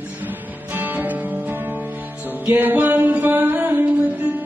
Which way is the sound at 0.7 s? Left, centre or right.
Right.